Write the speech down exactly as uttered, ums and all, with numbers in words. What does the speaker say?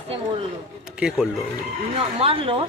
সে মরলো। কে করলো? ন- মারলো।